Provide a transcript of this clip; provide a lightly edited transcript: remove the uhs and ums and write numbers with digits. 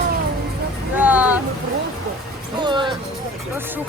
Да. Ой, прошу.